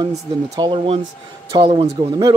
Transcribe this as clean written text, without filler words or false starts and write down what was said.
Than the taller ones. Taller ones go in the middle.